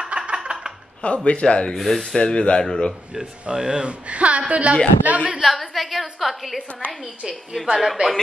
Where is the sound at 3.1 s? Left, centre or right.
Right.